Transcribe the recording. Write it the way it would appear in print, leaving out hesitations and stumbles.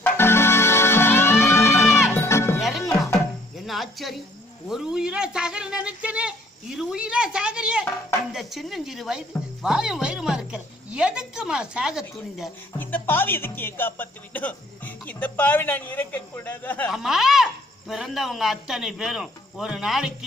இறங்குமா. என்ன ஆச்சரியம், ஒரு உயிரா சாகர நினைச்சனே, இரு உயிரா சாகரியே. இந்த சின்னஞ்சிறு வயது வாயும் வயிறுமா இருக்கிற எதுக்குமா சாக துணிந்த? இந்த பாவி எதுக்கு ஏன் காப்பாத்த வேண்டும்? இந்த பாவி நான் இறக்க கூடாதா? அம்மா, பிறந்தவங்க அத்தனை பேரும் ஒரு நாளைக்கு.